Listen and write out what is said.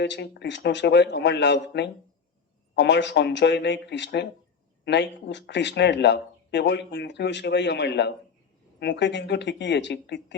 আছে কৃষ্ণ সেবায় আমার লাভ নেই, আমার সঞ্চয় নেই, কৃষ্ণের নাই কৃষ্ণের লাভ, কেবল ইন্দ্রিয় সেবাই আমার লাভ। মুখে কিন্তু ঠিকই আছে, কৃত্রিম।